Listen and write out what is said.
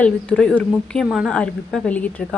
கல்வித்துறை ஒரு முக்கியமான அறிவிப்பை வெளியிட்டிருக்கு.